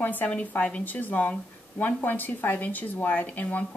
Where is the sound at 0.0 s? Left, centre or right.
Left.